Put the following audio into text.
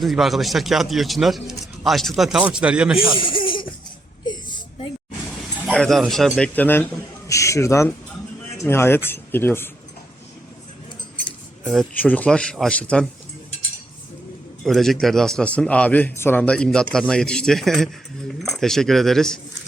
Gördüğünüz gibi arkadaşlar, kağıt yiyor Çınar. Açlıktan tamam Çınar, yeme. Evet arkadaşlar, beklenen şırdan nihayet geliyor. Evet, çocuklar açlıktan öleceklerdi az kalsın. Abi son anda imdatlarına yetişti. Teşekkür ederiz.